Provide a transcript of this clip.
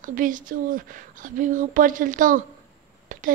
अभी मैं ऊपर चलता हूँ। पता।